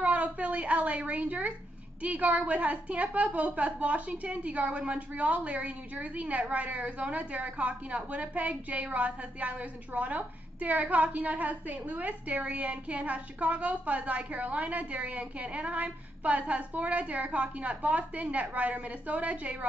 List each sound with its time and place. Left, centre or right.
0.0 s a woman's voice: right